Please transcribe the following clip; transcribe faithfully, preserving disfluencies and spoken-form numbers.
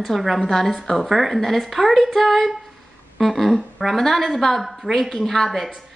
Until Ramadan is over and then it's party time. Mm-mm. Ramadan is about breaking habits.